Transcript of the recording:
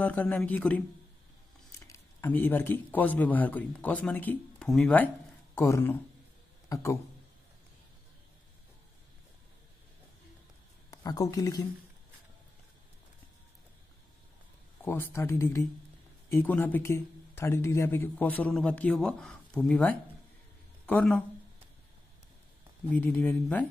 কাৰণে আমি কি কৰিম? আমি এইবাৰ কি কছ ব্যৱহাৰ কৰিম। কছ মানে কি? ভূমি বাই কৰ্ণ। আকৌ কি লিখিম? কছ 30 ডিগ্ৰী। এই কোণ সাপেক্ষে, 30 ডিগ্ৰী সাপেক্ষে কছৰ অনুপাত কি হ'ব? ভূমি বাই কৰ্ণ, BD divided by.